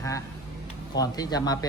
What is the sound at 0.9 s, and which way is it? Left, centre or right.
Speech, centre.